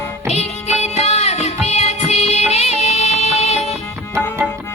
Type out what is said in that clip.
اک تار پیا چھیڑے۔